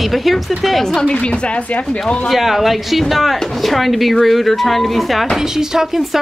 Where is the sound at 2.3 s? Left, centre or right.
Centre.